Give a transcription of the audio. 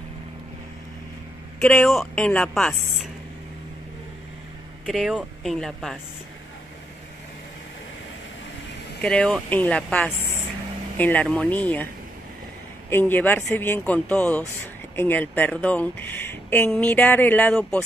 Creo en la paz. Creo en la paz. Creo en la paz, en la armonía, en llevarse bien con todos, en el perdón, en mirar el lado positivo.